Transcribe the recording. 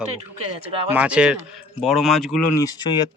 ঢুকে গেছে, মাছের বড় মাছগুলো নিশ্চয়ই।